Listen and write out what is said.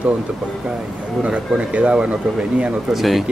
Tontos por acá, y algunos galpones quedaban, otros venían, otros ni siquiera.